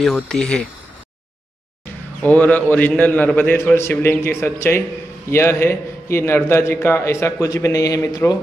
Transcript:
होती है। और ओरिजिनल नर्मदेश्वर शिवलिंग की सच्चाई यह है कि नर्मदा जी का ऐसा कुछ भी नहीं है मित्रों।